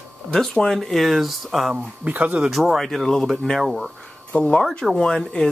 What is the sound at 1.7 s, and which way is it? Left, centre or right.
Speech, right.